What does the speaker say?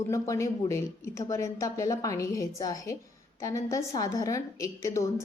पूर्णपणे बुडेल इथंपर्यंत आपल्याला पाणी घ्यायचं आहे. त्यानंतर साधारण 1 ते 2.